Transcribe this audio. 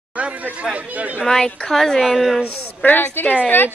My cousin's birthday.